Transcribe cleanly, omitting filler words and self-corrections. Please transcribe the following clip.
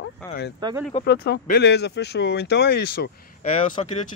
Ah, Pega ali com a produção. Beleza, fechou. Então é isso. Eu só queria te